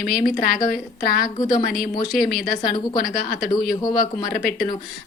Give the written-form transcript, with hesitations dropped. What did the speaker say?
మేమేమి త్రాగుదమని మోషే మీద సణుగు కొనగా అతడు యెహోవాకు మొర్రపెట్టెను.